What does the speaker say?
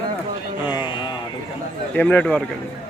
ఏం రేట్ వరకు అండి?